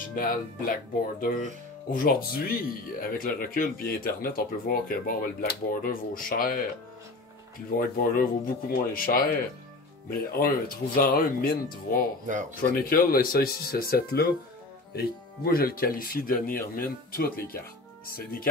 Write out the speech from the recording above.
Original, Black Border. Aujourd'hui, avec le recul puis Internet, on peut voir que bon, le Black Border vaut cher, puis le White Border vaut beaucoup moins cher. Mais un, trouve-en un mint, voir. Non. Chronicle, ça ici, ce set-là, et moi je le qualifie de near mint, toutes les cartes. C'est des cartes.